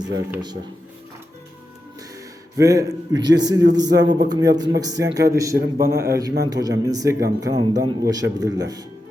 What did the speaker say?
Arkadaşlar. Ve ücretsiz yıldızlama bakımı yaptırmak isteyen kardeşlerim bana Ercüment Hocam Instagram kanalından ulaşabilirler.